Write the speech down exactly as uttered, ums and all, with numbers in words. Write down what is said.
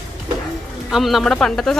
നമ്മുടെ പണ്ടത്തെ.